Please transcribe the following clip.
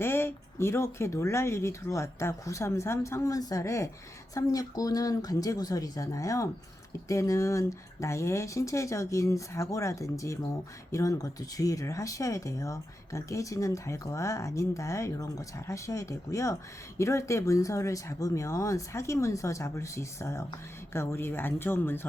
이렇게 놀랄 일이 들어왔다. 933 상문살에 369는 관재구설이잖아요. 이때는 나의 신체적인 사고라든지 뭐 이런 것도 주의를 하셔야 돼요. 그러니까 깨지는 달과 아닌 달 이런 거 잘 하셔야 되고요. 이럴 때 문서를 잡으면 사기 문서 잡을 수 있어요. 그러니까 우리 안 좋은 문서.